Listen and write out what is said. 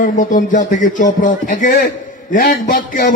মতন যা থেকে চপড়া থাকে, এক বাক্যে।